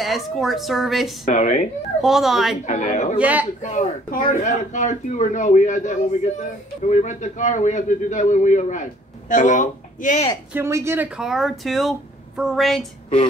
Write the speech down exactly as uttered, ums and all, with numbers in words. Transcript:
Escort service. Sorry. Hold on. Hello. Yeah. Car. Car. Add a car too or no? We add that when we get there. Can we rent the car? Or we have to do that when we arrive. Hello? Hello? Yeah. Can we get a car too for rent? For